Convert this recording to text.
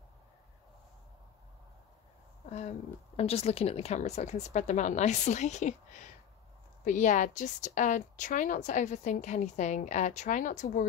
I'm just looking at the camera so I can spread them out nicely. But yeah, just try not to overthink anything. Try not to worry.